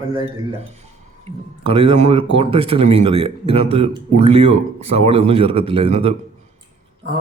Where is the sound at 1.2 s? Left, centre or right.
Centre.